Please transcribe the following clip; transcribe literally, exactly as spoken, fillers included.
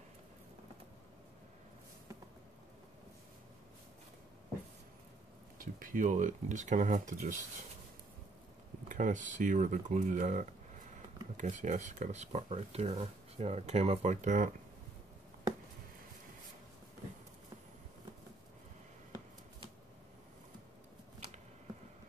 To peel it, you just kind of have to just kind of see where the glue's at. Okay, see, I got a spot right there. See how it came up like that?